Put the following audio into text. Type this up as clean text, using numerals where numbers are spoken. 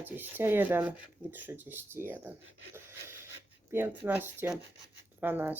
21 i 31. 15, 12.